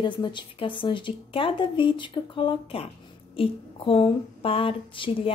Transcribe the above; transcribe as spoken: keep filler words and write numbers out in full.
As notificações de cada vídeo que eu colocar e compartilhar.